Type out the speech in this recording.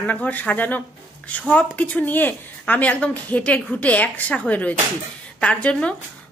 রান্নাঘর সাজানো সব কিছু নিয়ে আমি একদম ঘেটে ঘুটে একসা হয়ে রয়েছি। তার জন্য।